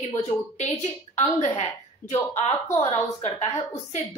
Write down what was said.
वो जो उत्तेजित अंग है जो आपको अराउज करता है उससे।